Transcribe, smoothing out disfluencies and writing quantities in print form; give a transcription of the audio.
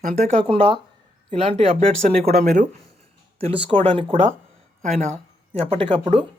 అంతేకాకుండా ఇలాంటి అప్డేట్స్ అన్నీ కూడా మీరు తెలుసుకోవడానికి కూడా ఆయన ఎప్పటికప్పుడు.